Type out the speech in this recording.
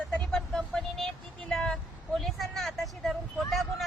तरी पण कंपनीने ती तिला पोलिसांना हाताशी धरून खोटा गुन्हा.